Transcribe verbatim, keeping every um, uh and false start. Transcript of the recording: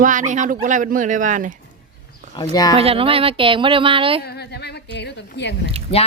วานนี่เฮาดุกบ่ไรเป็นมือเลยวานนี่ เอายา มาจากน้องไม้มาแกงบ่ได้มาเลย ใช่ไหมมาเกงด้วยตอนเที่ยงนะ ยา.